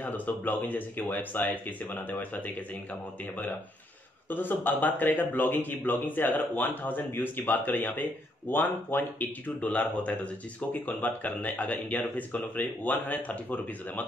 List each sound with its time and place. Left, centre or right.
0.0 s speech: left
4.3 s speech: left